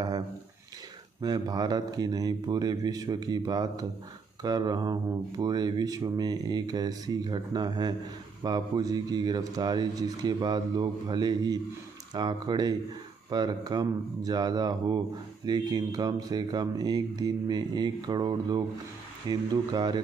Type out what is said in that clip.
है। मैं भारत की नहीं, पूरे विश्व की बात कर रहा हूँ। पूरे विश्व में एक ऐसी घटना है, बापूजी की गिरफ्तारी, जिसके बाद लोग भले ही आंकड़े पर कम ज़्यादा हो, लेकिन कम से कम एक दिन में 1 करोड़ लोग हिंदू कार्य।